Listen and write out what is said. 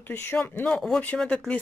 Еще, ну, в общем, этот лист.